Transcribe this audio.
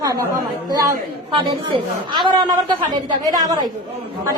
ফাটে দিছে, আবার ফাটে দিতে, এটা আবার আইব।